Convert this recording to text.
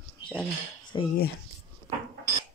चलो सही है।